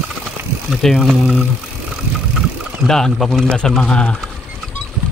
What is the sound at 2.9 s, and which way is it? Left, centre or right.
Speech, centre.